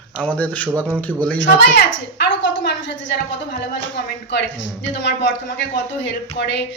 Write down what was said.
আমাদের শুভাকাঙ্ক্ষী বলেই সবাই আছে, আরো কত মানুষ আছে যারা কত ভালো ভালো কমেন্ট করে যে তোমার বর তোমাকে কত হেল্প করে।